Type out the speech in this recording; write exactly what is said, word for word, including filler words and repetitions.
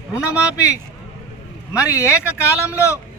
రుణమాఫీ మరి ఏకకాలంలో.